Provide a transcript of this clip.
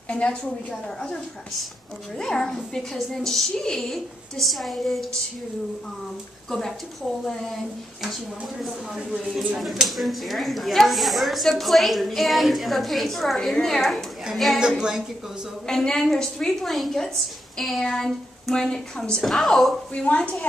And that's where we got our other press over there, because then she decided to go back to Poland, and she wanted to go to Hungary. Yep, the plate and the paper are in there. And then the blanket goes over? And then there's three blankets, and when it comes out, we want to have